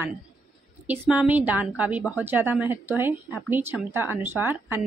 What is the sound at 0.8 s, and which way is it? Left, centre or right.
Speech, centre.